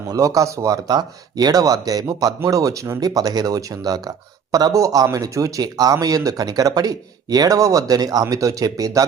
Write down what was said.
లూకా సువార్త 7వ అధ్యాయము 13వ వచనం నుండి 15వ వచనం దాకా. ప్రభు ఆమెను చూచి ఆమె యందు కనికరపడి ఏడవ వద్దని ఆమెతో చెప్పి.